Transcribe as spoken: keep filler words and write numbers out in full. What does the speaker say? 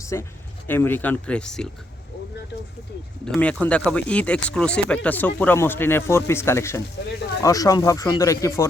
American crepe silk. আমি এখন দেখাবো ঈদ এক্সক্লুসিভ একটা সপুরা মসলিনের four piece collection. অসম্ভব সুন্দর একটি ফোর।